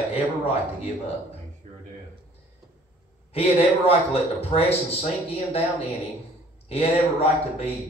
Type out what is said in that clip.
Every right to give up. He sure did. He had every right to let depression sink in down in him. He had every right to be